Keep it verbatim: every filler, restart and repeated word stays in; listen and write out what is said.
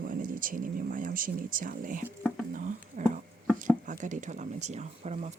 Energy ချိန်နေမျိုးမှာရောက်ရှိနေကြလဲနော်အဲ့တော့ဘာကတ်တွေထွက်လာမလဲကြည့်အောင် bottom of